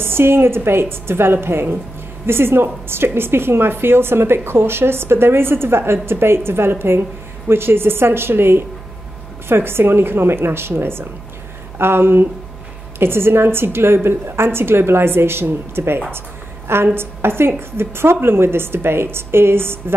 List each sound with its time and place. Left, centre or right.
0.0 s a woman's voice: right